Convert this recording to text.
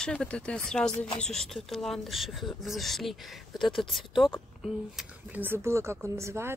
Вот это я сразу вижу, что это ландыши взошли. Вот этот цветок, блин, забыла, как он называется.